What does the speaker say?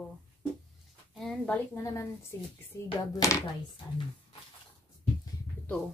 And balik na naman si Gabriel, guys. Ano? Ito.